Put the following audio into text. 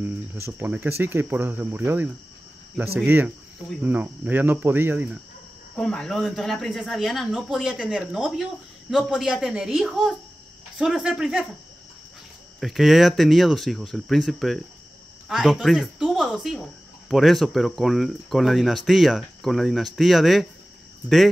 Se supone que sí, que por eso se murió, Dina. La seguían. No, ella no podía, Dina. Como entonces la princesa Diana no podía tener novio, no podía tener hijos, solo ser princesa. Es que ella ya tenía dos hijos, el príncipe. Ah, dos entonces príncipes. Tuvo dos hijos. Por eso, pero con la dinastía de.